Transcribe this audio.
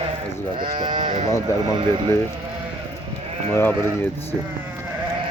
Əziz qardaşlar, heyvana dərman verilir. Noyabrın 7-si.